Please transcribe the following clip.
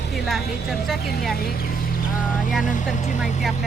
केला आहे, चर्चा केली आहे. यानंतरची माहिती आपल्या.